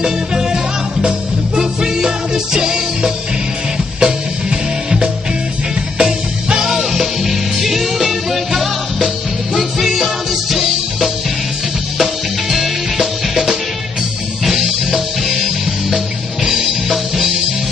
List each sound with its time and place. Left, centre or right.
0.0 s music: centre
1.6 s music: centre
16.4 s music: centre